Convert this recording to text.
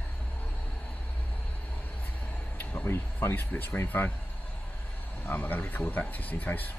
Got me funny split screen phone. I'm not going to record that just in case.